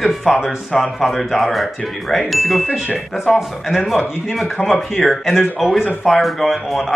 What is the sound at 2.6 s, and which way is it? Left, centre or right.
Speech, centre.